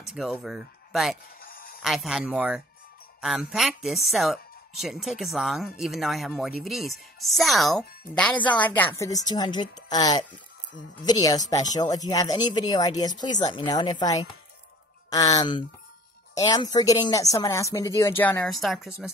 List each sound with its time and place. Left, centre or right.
0.0 s speech: centre
1.4 s a sound: left
1.8 s a woman's voice: centre